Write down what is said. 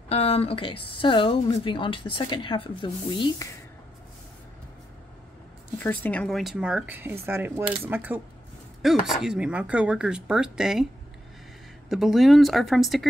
Okay, so moving on to the second half of the week. The first thing I'm going to mark is that it was my coworker's birthday. The balloons are from Sticker.